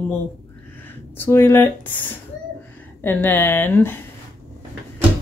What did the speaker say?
Toilet, and then.